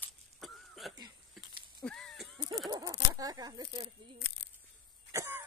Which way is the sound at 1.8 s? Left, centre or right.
Centre.